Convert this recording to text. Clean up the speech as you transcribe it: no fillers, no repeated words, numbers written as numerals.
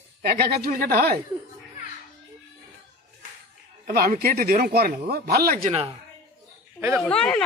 একা একা চুল কাটা হয়? বাবা আমি কেটে দিই, ওরকম করে না বাবা, ভাল লাগছে না। এই দেখো।